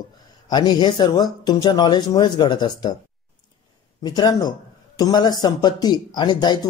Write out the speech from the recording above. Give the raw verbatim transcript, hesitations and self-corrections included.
आणि हे सर्व तुमच्या नॉलेजमुळेच घडत असतं. मित्रांनो, तुम्हाला संपत्ती आणि दायित्व.